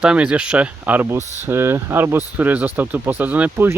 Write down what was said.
Tam jest jeszcze arbuz, który został tu posadzony później.